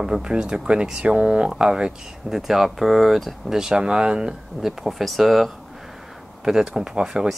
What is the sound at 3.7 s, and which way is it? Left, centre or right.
Speech, centre.